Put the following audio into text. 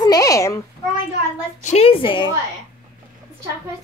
Name? Oh my god, let's Cheesy. Let's check.